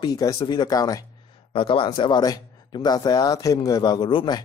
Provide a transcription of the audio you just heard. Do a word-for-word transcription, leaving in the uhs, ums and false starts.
Cái service account này và các bạn sẽ vào đây, chúng ta sẽ thêm người vào group này.